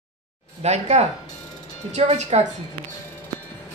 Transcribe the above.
Данька, ты че в очках сидишь?